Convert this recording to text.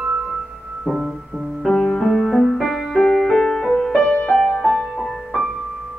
(no speech)